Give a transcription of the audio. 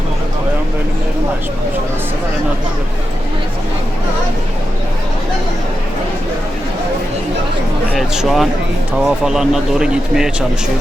Bayan bölümlerini açmamışlar. Aslında en. Evet, şu an tavaf alanına doğru gitmeye çalışıyorum.